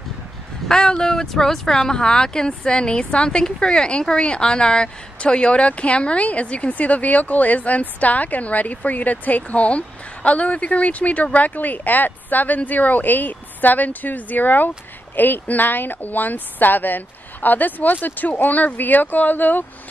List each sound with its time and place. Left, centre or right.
0.7 s a woman's voice: centre; by 19.6 s left